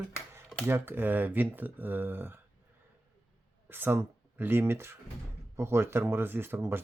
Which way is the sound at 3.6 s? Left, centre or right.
Right.